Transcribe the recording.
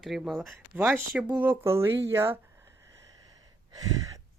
Отримала. Важче було, коли я.